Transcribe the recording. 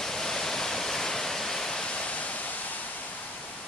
(no speech)